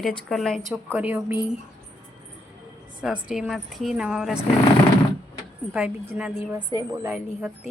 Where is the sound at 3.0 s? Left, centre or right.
Centre.